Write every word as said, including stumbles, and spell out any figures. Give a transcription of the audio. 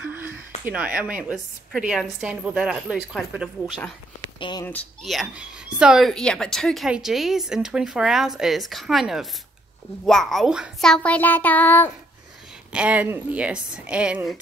You know, I mean, it was pretty understandable that I'd lose quite a bit of water. And yeah, so yeah, but two kilograms in twenty-four hours is kind of wow. And yes, and.